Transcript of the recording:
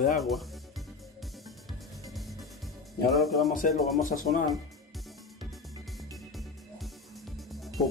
De agua. Y ahora lo que vamos a hacer, lo vamos a sazonar.